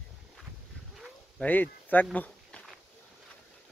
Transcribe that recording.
भाइ चाक्बो।